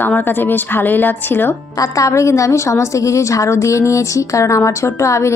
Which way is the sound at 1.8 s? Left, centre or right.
Left.